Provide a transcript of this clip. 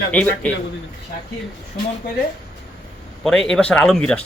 এই সাক্ষী সুমন করে। পরে এই বাসার আলমগীর আসছে।